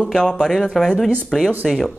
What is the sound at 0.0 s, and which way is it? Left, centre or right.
Speech, centre.